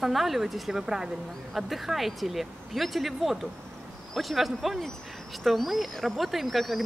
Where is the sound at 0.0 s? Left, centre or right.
Centre.